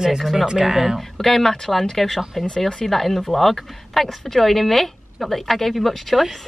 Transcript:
Because we're not moving. We're going Matalan to go shopping, so you'll see that in the vlog. Thanks for joining me. Not that I gave you much choice.